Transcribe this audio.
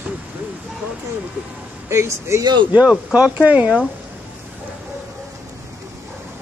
Hey, yo. Yo, call Kane, yo.